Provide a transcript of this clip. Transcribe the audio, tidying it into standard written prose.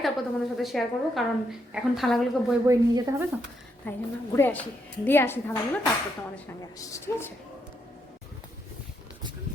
তারপর তোমাদের সাথে শেয়ার করবো, কারণ এখন থালাগুলোকে বয়ে বয়ে নিয়ে যেতে হবে তো, তাই জন্য ঘুরে আসি, দিয়ে আসি থালাগুলো, তারপর তোমাদের সঙ্গে আসছি, ঠিক আছে?